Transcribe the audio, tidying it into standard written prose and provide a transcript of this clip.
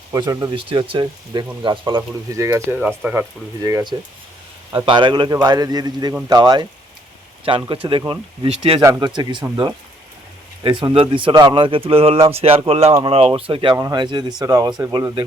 প্রচণ্ড বৃষ্টি হচ্ছে, দেখুন গাছপালা পুরো ভিজে গেছে, রাস্তাঘাট পুরো ভিজে গেছে। আর পায়রাগুলোকে বাইরে দিয়ে দিচ্ছি, দেখুন তাওয়ায় চান করছে, দেখুন বৃষ্টি চান করছে, কি সুন্দর। এই সুন্দর দৃশ্যটা আপনাদেরকে তুলে ধরলাম, শেয়ার করলাম। আপনারা অবশ্যই কেমন হয়েছে দৃশ্যটা অবশ্যই বলবেন। দেখুন।